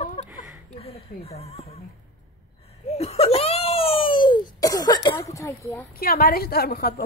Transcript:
یه دونه پیدا می‌کنی. Yay! Good idea. کیان برش دار می‌خواد.